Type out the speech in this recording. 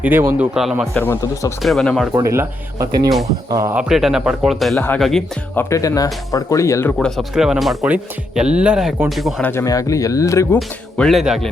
ಇದೇ ಒಂದು ಪ್ರಾಬ್ಲಮ್ ಆಗ್ತಾ ಇರುವಂಥದ್ದು. ಸಬ್ಸ್ಕ್ರೈಬನ್ನು ಮಾಡ್ಕೊಂಡಿಲ್ಲ ಮತ್ತು ನೀವು ಅಪ್ಡೇಟನ್ನು ಪಡ್ಕೊಳ್ತಾ ಇಲ್ಲ. ಹಾಗಾಗಿ ಅಪ್ಡೇಟನ್ನು ಪಡ್ಕೊಳ್ಳಿ, ಎಲ್ಲರೂ ಕೂಡ ಸಬ್ಸ್ಕ್ರೈಬನ್ನು ಮಾಡ್ಕೊಳ್ಳಿ. ಎಲ್ಲರ ಅಕೌಂಟಿಗೂ ಹಣ ಜಮೆ ಆಗಲಿ, ಎಲ್ರಿಗೂ ಒಳ್ಳೆಯದಾಗಲಿ.